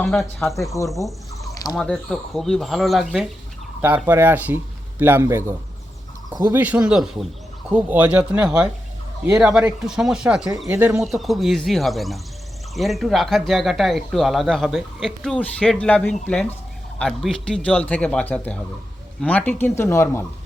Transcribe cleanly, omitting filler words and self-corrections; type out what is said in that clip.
আমরা ছাতে করব, আমাদের তো খুবই ভালো লাগবে। তারপরে আসি প্লামবেগো, খুবই সুন্দর ফুল, খুব অযত্নে হয়। এর আবার একটু সমস্যা আছে, এদের মতো খুব ইজি হবে না, এর একটু রাখার জায়গাটা একটু আলাদা হবে, একটু shade loving plants, আর বৃষ্টির জল থেকে বাঁচাতে হবে। মাটি কিন্তু নর্মাল।